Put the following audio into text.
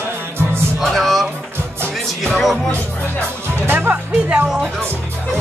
Anya, nincs ki a De videó!